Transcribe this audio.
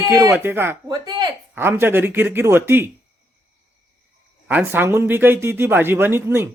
किरकिर होते का? होतेच. आमच्या घरी किरकिर होती आणि सांगून बी काही ती ती भाजी बनीत नाही.